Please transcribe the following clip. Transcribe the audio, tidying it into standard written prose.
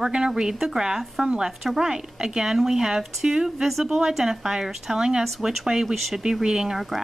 We're going to read the graph from left to right. Again, we have two visible identifiers telling us which way we should be reading our graph.